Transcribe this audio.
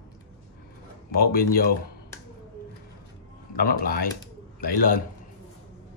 Bỏ pin vô, đóng nắp lại, đẩy lên.